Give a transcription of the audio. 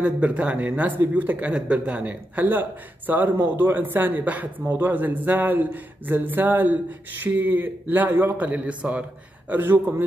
بردانة، الناس ببيوتها كانت بردانة. هلا صار موضوع إنساني بحت، موضوع زلزال، زلزال شيء لا يعقل اللي صار. أرجوكم.